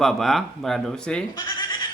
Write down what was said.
Baba, Brado si.